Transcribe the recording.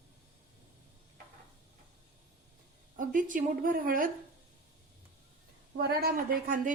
अगदी चिमूटभर हळद. वराडामध्ये खानदेश.